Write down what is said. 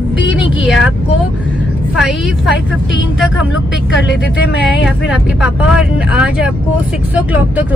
भी नहीं किया। आपको 5-5:15 तक हम लोग पिक कर लेते थे, मैं या फिर आपके पापा, और आज आपको 6 o'clock तक।